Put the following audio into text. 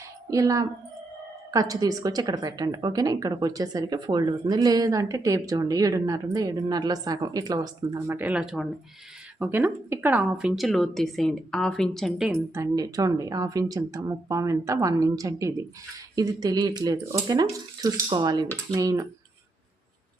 ఇలా ఖర్చు తీసుకొచ్చి ఇక్కడ పెట్టండి. ఓకేనా? ఇక్కడికి వచ్చేసరికి ఫోల్డ్ అవుతుంది. లేదంటే టేప్ చూడండి, 7.5 ఉంది, 7.5లో సగం ఇట్లా వస్తుంది అనమాట. ఇలా చూడండి. ఓకేనా? ఇక్కడ హాఫ్ ఇంచ్ లోతు తీసేయండి. హాఫ్ ఇంచ్ అంటే ఎంత అండి చూడండి, హాఫ్ ఇంచ్ ఎంత, ముప్పావు ఎంత, 1 ఇంచ్ అంటే ఇది తెలియట్లేదు. ఓకేనా? చూసుకోవాలి, ఇది మెయిన్.